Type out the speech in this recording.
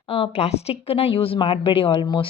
ಪ್ಲಾಸ್ಟಿಕ್ಕನ್ನ use ಮಾಡಬೇಡಿ almost.